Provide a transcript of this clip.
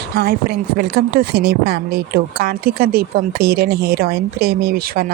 Hi friends, welcome to Cine Family 2. Karthika Deepam serial heroine Premi Vishwanath.